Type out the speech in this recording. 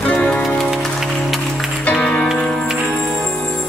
(no speech)